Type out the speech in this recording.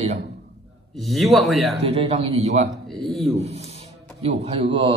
一张。 1万块钱。对，这一张给你1万。哎呦，哟，还有个。